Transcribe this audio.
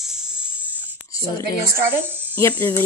So the video started? Yep, the video.